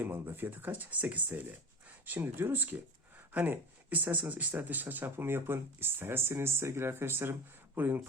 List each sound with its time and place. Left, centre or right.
0.0 s speech: right